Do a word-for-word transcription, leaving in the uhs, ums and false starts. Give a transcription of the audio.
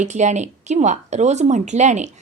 ऐकल्याने किंवा रोज म्हटल्याने.